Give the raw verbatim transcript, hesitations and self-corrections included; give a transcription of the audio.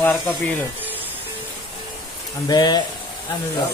Warkop iki lho. Ambek anu lho.